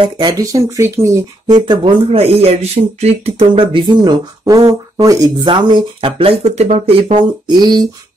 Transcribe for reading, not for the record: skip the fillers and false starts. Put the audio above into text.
এক addition trick নিয়ে। তো বন্ধুরা, এই অ্যাডিশন ট্রিকটি তোমরা বিভিন্ন এক্সামে অ্যাপ্লাই করতে পারবে এবং এই